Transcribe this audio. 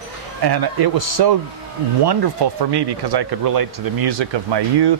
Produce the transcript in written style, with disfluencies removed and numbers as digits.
And it was so wonderful for me because I could relate to the music of my youth.